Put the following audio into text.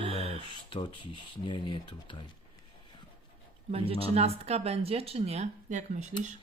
Ależ to ciśnienie tutaj. Będzie trzynastka, będzie czy nie? Jak myślisz?